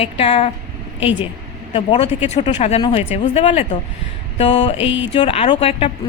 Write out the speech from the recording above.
একটা এই যে, তো বড় থেকে ছোট সাজানো হয়েছে, বুঝতে পারলে তো? তো এই জোর আরও কয়েকটা।